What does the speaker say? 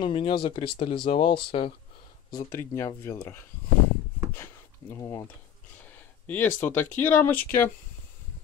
У меня закристаллизовался за 3 дня в ведрах. Вот. Есть вот такие рамочки.